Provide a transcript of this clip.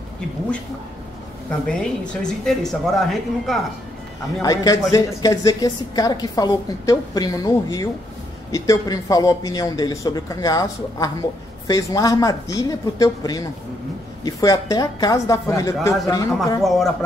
Que busca também seus interesses. Agora a gente nunca. A minha mãe Aí quer dizer que esse cara que falou com teu primo no Rio, e teu primo falou a opinião dele sobre o cangaço, fez uma armadilha pro teu primo. Uhum. E foi até a casa da família do teu primo. Marcou a hora.